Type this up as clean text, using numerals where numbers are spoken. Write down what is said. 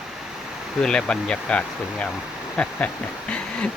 คลื่นและบรรยากาศสวยงาม